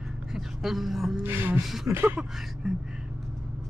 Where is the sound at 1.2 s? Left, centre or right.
Right.